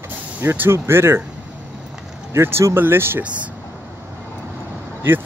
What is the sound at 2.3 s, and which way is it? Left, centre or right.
Speech, right.